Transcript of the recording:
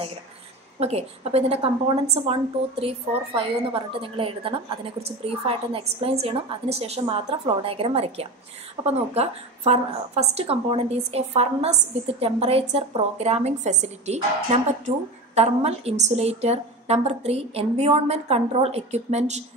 Diagram. Okay, അപ്പോൾ ഇതിന്റെ components 1, 2, 3, 4, 5 എന്ന് പറഞ്ഞിട്ട് നിങ്ങൾ എഴുതണം. അതിനെക്കുറിച്ച് ബ്രീഫായിട്ടൊന്ന് എക്സ്പ്ലെയിൻ ചെയ്യണം. അതിനുശേഷം മാത്രം ഫ്ലോ ഡയഗ്രാം വരയ്ക്കുക. അപ്പോൾ നോക്കുക, first component is a furnace with temperature programming facility. Number 2, thermal insulator. Number 3, environment control equipment.